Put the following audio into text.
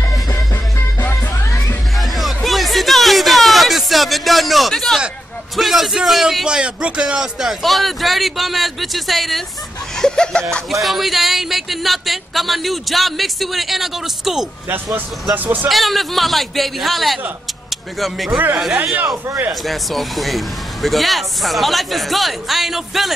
Twin City TV, big up yourself, you don't know. Big up Twin City Zero TV. Empire, Brooklyn All Stars. All the dirty bum ass bitches haters. Yeah, you feel me? That ain't making nothing. Got my new job, mixed it with it, and I go to school. That's what's up. And I'm living my life, baby. Holla at me. Big up Mika. For real. Yeah, yo, for real. Dancehall Queen. Big up. Yes, my life is good. I ain't no villain.